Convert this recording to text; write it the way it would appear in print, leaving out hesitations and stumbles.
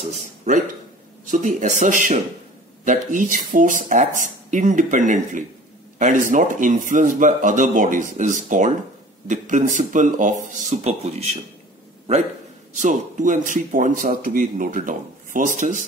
Right? So the assertion that each force acts independently and is not influenced by other bodies is called the principle of superposition, right? So 2 and 3 points are to be noted down. First is